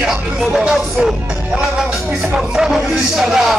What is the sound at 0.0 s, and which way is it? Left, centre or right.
Music, centre.